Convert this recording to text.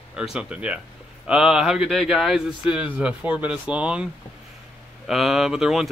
Or something, yeah. Have a good day, guys. This is 4 minutes long. But they're one.